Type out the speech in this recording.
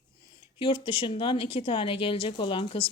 Yurt dışından iki tane gelecek olan kısmı.